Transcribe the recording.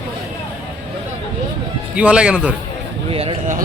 ಇವು ಹೊಲಾಗ ಏನದವ್ರಿ? ಇವು ಎರಡು.